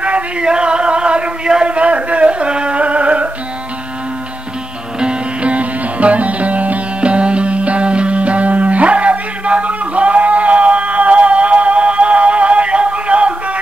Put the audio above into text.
Beni yarım gelmedi. Hele bir de.